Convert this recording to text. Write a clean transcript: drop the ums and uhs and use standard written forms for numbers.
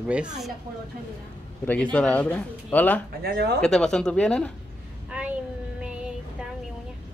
¿Ves? Ay, la colocha, mira. Por aquí está la otra. Hola. ¿Qué te pasó en tu pie, nena? Ay, me quitaron mi uña.